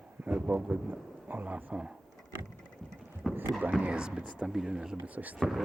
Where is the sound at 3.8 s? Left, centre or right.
Centre.